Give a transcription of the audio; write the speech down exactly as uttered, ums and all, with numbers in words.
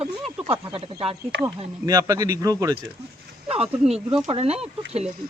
নিয়ে একটু কথা কাটাকাটি, আর কিছু হয়নি। নিয়ে আপনাকে নিগ্রহ করেছে? না, অত নিগ্রহ করে নাই, একটু ঠেলে দিই।